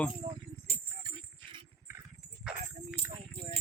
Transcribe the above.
ต้องรอกินซิปครับ อาจจะมีช่องเปิด